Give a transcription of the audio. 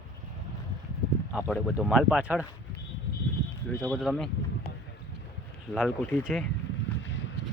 આપણે બધો માલ પાછળ જોઈ શકો છો તમે, લાલ કોઠી છે.